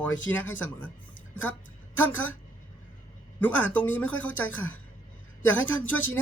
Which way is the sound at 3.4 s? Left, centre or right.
Centre.